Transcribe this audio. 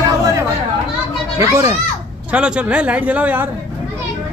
एक और है, चलो चलो, नहीं लाइट जलाओ यार।